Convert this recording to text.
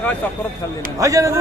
চক্কর।